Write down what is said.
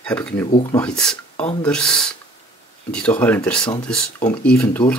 Heb ik nu ook nog iets anders die toch wel interessant is om even door.